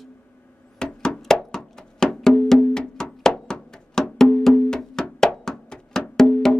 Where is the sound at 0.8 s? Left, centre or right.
Centre.